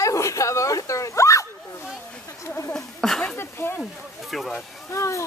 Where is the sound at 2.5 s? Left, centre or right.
Left.